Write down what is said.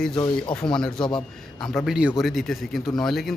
এই অপমানের জবাব আমরা ভিডিও করে দিতেছি, কিন্তু নইলে কিন্তু।